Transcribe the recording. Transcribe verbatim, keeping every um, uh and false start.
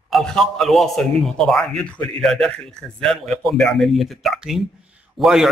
الخط الواصل منه طبعا يدخل إلى داخل الخزان ويقوم بعملية التعقيم.